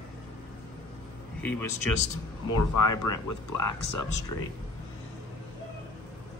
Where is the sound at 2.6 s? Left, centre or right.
Left.